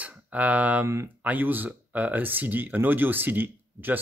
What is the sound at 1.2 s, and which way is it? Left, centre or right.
Speech, right.